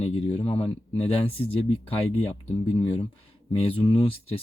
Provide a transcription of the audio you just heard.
Giriyorum ama nedensizce bir kaygı yaptım, bilmiyorum. Mezunluğun stresi.